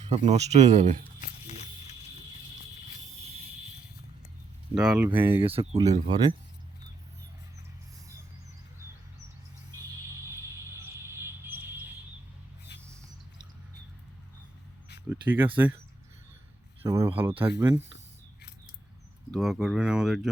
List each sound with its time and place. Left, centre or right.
0.1 s speech: centre
4.7 s speech: centre
10.8 s music: centre
15.1 s speech: centre
16.8 s speech: centre
19.3 s speech: centre